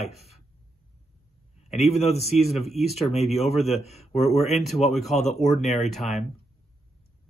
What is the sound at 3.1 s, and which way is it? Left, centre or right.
Speech, left.